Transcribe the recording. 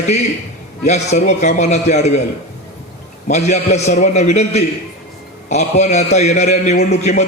या सर्व कामांना ते आडवे आले. माझी आपल्या सर्वांना विनंती, आपण आता येणाऱ्या निवडणुकीमध्ये.